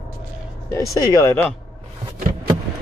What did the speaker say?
E é isso aí, galera, ó.